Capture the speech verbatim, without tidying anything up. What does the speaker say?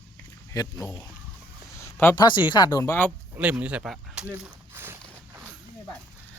เฮ็ดโอ้ภาภาษีขาดโดนบ่เอาเล่มอยู่ใส่ปะ เล่ม ในบ้าน.